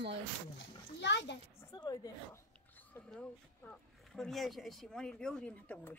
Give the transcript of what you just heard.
خب یه سیمانی بیاورین حتی.